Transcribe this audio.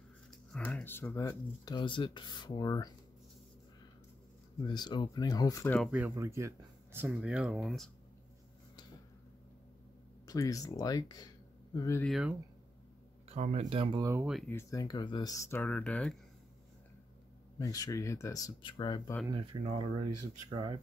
Alright, so that does it for this opening. Hopefully I'll be able to get some of the other ones. Please like the video, comment down below what you think of this starter deck. Make sure you hit that subscribe button if you're not already subscribed.